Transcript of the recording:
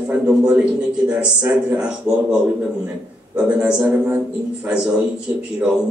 دنبال اینه که در صدر اخبار باقی بمونه و به نظر من این فضایی که پیرامون.